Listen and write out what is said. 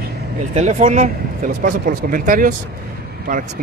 El teléfono, se los paso por los comentarios para que se